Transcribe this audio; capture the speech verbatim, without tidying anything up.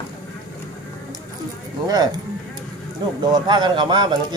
นี่ ลูกโดดพากันเข้ามาบัดนี้